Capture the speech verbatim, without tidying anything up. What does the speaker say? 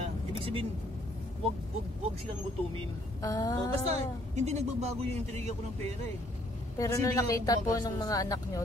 Ibig sabihin, wag, wag, wag silang gutumin. Ah. Oh, basta hindi nagbabago yung intriga ko ng pera eh. Kasi Pero nung hindi nga ako nakita po ng gumagastos. mga anak nyo,